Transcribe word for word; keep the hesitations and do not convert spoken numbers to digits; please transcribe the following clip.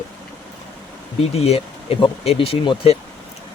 BDA এবং এবিসির মধ্যে।